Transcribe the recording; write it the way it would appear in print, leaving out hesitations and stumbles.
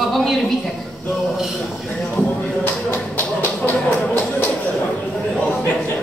Sławomir Witek.